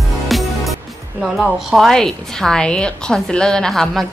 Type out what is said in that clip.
แล้วเราค่อยใช้คอนซีลเลอร์นะคะมา